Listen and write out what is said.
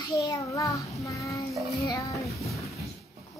Bismillahirrahmanirrahim.